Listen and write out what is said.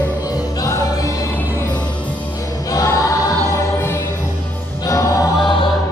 And I will.